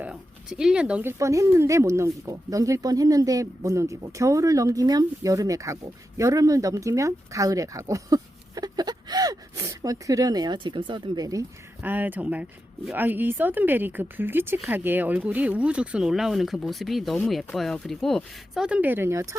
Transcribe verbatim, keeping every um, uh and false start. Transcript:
일 년 넘길 뻔 했는데 못 넘기고, 넘길 뻔 했는데 못 넘기고, 겨울을 넘기면 여름에 가고, 여름을 넘기면 가을에 가고. 막 그러네요, 지금 서든베리. 아, 정말. 아, 이 서든베리 그 불규칙하게 얼굴이 우후죽순 올라오는 그 모습이 너무 예뻐요. 그리고 서든베리는요,